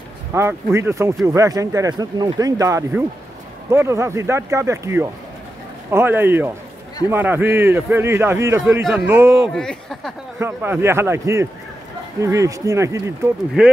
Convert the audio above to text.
A corrida São Silvestre é interessante, não tem idade, viu? Todas as idades cabem aqui, ó. Olha aí, ó. Que maravilha, feliz da vida, feliz ano novo. Rapaziada aqui, se vestindo aqui de todo jeito.